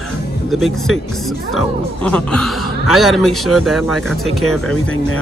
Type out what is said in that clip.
The big six. So I got to make sure that like I take care of everything now.